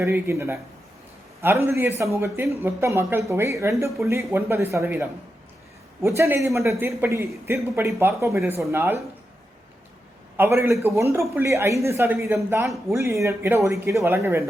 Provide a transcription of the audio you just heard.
தெரிவிக்கின்றன. அருந்ததியர் சமூகத்தின் மொத்த மக்கள் தொகை 2.9%. உச்ச நீதிமன்ற தீர்ப்புப்படி பார்த்தோம் என்று சொன்னால் அவர்களுக்கு 1.5% தான் உள் இடஒதுக்கீடு வழங்க வேண்டும்.